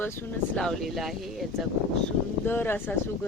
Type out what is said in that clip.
पासूनच लावलेला आहे. याचा खूप सुंदर असा सुगंध.